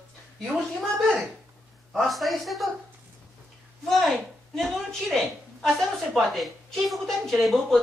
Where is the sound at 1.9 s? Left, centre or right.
Centre.